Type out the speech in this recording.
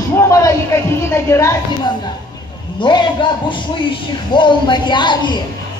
Шумова Екатерина Герасимовна. Много бушующих волн в океане.